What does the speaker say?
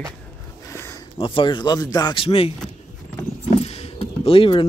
Motherfuckers love to dox me. Believe it or